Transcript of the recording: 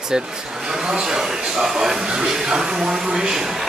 Exit. Stop by the membership counter for more information.